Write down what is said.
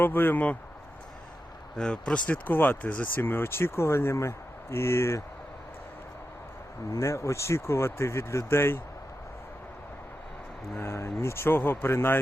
Спробуємо прослідкувати за цими очікуваннями і не очікувати від людей нічого, принаймні.